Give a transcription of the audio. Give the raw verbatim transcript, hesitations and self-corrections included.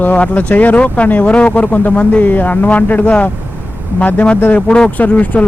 అట్లా చేయరు. కానీ ఎవరో ఒకరు కొంతమంది అన్వాంటెడ్గా మధ్య మధ్యలో ఎప్పుడో ఒకసారి చూసేటోళ్ళు.